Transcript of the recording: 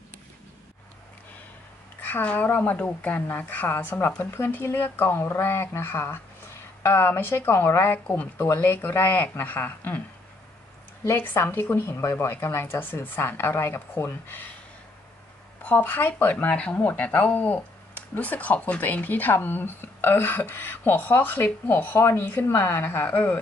ค่ะเรามาดูกันนะคะสำหรับเพื่อนๆที่เลือกกองแรกนะคะ ไม่ใช่กองแรกกลุ่มตัวเลขแรกนะคะ เลขซ้ำที่คุณเห็นบ่อยๆกำลังจะสื่อสารอะไรกับคุณ พอไพ่เปิดมาทั้งหมดเนี่ยเต้า รู้สึกขอบคุณตัวเองที่ทำ หัวข้อคลิปหัวข้อนี้ขึ้นมานะคะ